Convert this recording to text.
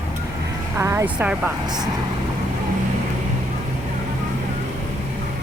Ah, Starbucks.